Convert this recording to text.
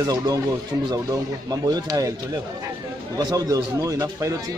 Za udongo, chungu za udongo, mambo yote haya yalitolewa ni kwa sababu there was no enough piloting.